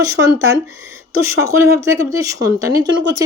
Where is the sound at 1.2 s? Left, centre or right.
Centre.